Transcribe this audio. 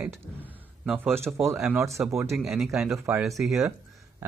Now first of all, I'm not supporting any kind of piracy here.